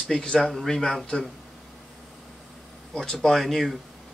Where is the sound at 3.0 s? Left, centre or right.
Centre.